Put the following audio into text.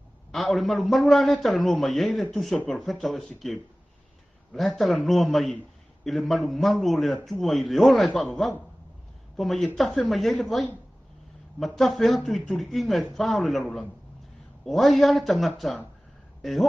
A o le malumalu la lea e talanoa mai ai le tusi o le perofeta o Esekielu, la e talanoa mai i le malumalu o le Atua i le ola e faavavau. Fai mai e tafe mai ai le vai, ma tafe atu i tuliiga e fa o le lalolagi. O ai lava le tagata e.